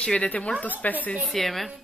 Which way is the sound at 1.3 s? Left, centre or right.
Centre.